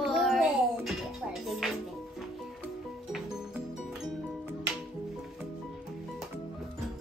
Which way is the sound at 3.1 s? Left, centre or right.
Centre.